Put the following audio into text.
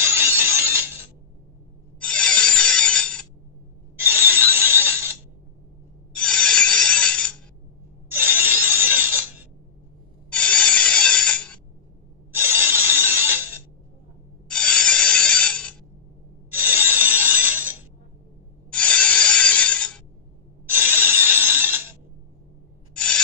(no speech)